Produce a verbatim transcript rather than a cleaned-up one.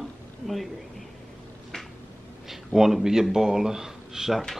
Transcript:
Money green. Wanna be a baller. Shot.